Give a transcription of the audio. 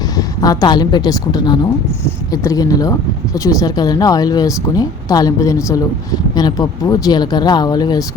తాలింపు పెట్టేసుకుంటున్నాను ఇత్తడి గిన్నెలో. సో చూసారు కదండి, ఆయిల్ వేసుకుని తాలింపు దినుసులు, మినపప్పు, జీలకర్ర, ఆవాలు వేసుకుని.